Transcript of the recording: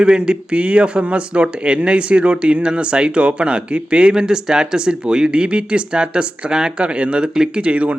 വേണ്ടി pfms.nic.in എന്ന site open ആക്കി പേയ്മെൻറ്റ് സ്റ്റാറ്റസിൽ പോയി DBT status tracker എന്നത് ക്ലിക്ക് ചെയ്തുകൊണ്ട്.